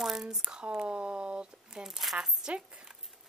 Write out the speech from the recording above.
One's called Fantastic.